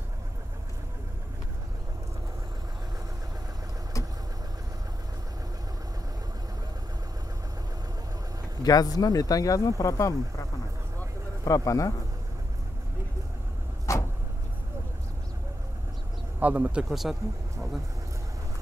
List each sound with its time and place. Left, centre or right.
8.6 s speech: left
11.4 s speech: left
13.9 s vehicle: left
16.3 s speech: centre
16.9 s speech: centre